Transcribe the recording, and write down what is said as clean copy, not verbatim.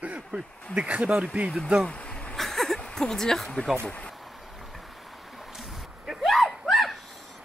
Oui. Des crébins du pays de Dain. Pour dire. Des corbeaux.